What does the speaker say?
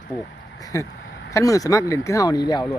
ปลูก คันมือสมัครเล่นคือเฮานี่แล้วโลด